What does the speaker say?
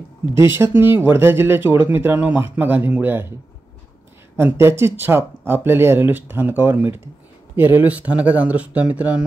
देशातनी वर्धा जिल्ह्याची ओळख मित्रांनो महात्मा गांधीमुळे आहे आणि त्याचीच छाप आपल्याला या रेल्वे स्थानकावर मिळते. या रेल्वे स्थानकाच्या अंदरसुद्धा मित्रांनो.